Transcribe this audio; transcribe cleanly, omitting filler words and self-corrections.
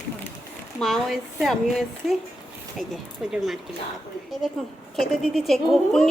মাও এসছে, আমিও এসছি। এই যে পুজোর মার্কেট, এই দেখুন খেতে দিয়ে দিচ্ছে। ঘুগনি।